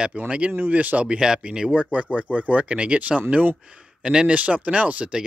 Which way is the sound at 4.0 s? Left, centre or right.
Centre.